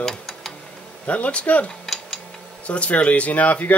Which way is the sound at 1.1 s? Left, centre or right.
Left.